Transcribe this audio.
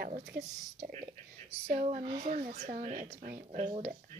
Let's get started. So I'm using this phone. It's my old